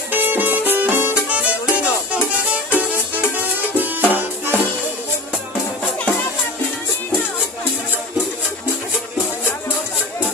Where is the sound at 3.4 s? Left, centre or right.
Right.